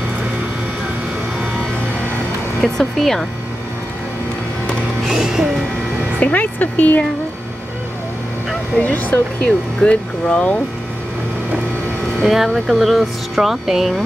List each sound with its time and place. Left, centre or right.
2.6 s speech: centre
5.0 s music: centre
6.1 s speech: left
8.7 s speech: left
12.2 s speech: centre